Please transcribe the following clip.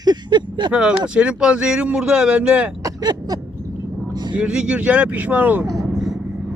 Allah, senin panzehirin burada, bende. Girdi gireceğine pişman olur.